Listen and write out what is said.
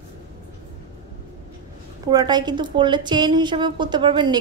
পুরাটাই কিন্তু পরলে চেইন হিসাবে পরতে পারবেন।